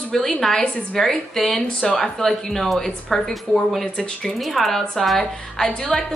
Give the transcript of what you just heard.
It's really nice. It's very thin, so I feel like, you know, it's perfect for when it's extremely hot outside. I do like the